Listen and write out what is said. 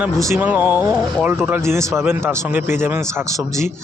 ভুসিমাল all total জিনিস পাবেন, তার সঙ্গে পেয়ে যাবেন শাকসবজি।